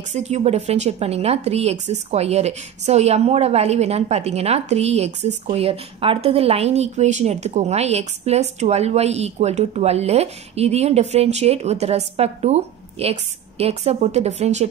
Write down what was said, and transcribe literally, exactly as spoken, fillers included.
X கியூபை differentiate பண்ணிங்கன்னா three X square. So எம்மோட value என்னன்னு பார்த்தீங்கன்னா three X square. அடுத்தது லைன் ஈக்குவேஷன் எடுத்துக்கோங்க. X plus twelve y equal to twelve. இதையும் differentiate with respect to x, எக்ஸை பொறுத்து டிஃப்ரென்ஷியேட்.